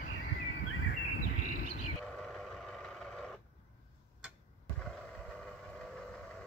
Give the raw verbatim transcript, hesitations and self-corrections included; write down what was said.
(no speech)